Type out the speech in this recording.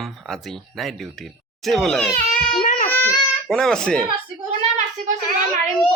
আজি নাইট ডিউটিত। বোলে কোনে মাৰছে? কোনে মাৰছি কৈছো, মই মাৰিম।